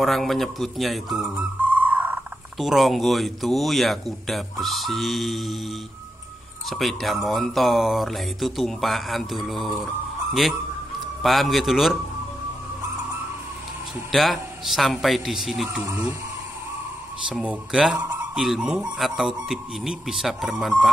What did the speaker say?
Orang menyebutnya itu Turonggo itu ya kuda besi, sepeda motor lah, itu tumpakan dulur. Nggih, paham nggih dulur? Sudah sampai di sini dulu. Semoga ilmu atau tip ini bisa bermanfaat.